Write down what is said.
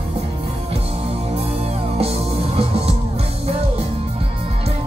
(no speech)